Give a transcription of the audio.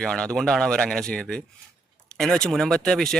അതുകൊണ്ടാണ് അവർ അങ്ങനെ ചെയ്തത് എന്ന് വെച്ച് മുനമ്പത്തെ വിഷയം.